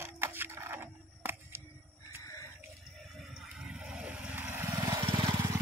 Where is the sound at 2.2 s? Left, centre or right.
Left.